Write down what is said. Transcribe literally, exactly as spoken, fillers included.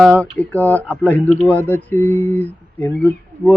एक आपला हिंदुत्ववादाची हिंदुत्व.